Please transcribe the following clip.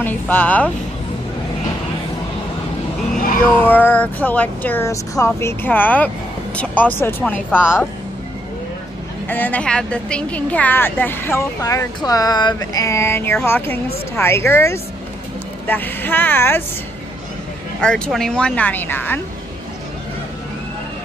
25. Your collector's coffee cup, also 25. And then they have the Thinking Cat, the Hellfire Club, and your Hawkins Tigers. The hats are $21.99.